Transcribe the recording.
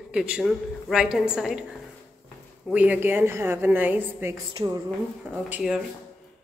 Kitchen. Right hand side, we again have a nice big storeroom out here.